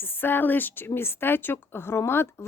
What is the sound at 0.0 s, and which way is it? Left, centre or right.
A woman's voice, left.